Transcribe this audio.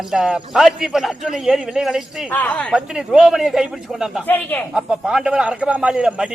அந்த பார்த்திபன் அர்ஜுனை ஏறி வில்லை வளைத்து பத்தினி துரோபணியை கைப்பிடிச்சு கொண்டாந்தான். அப்ப பாண்டவர் அரக்கமா மாலையில மடி.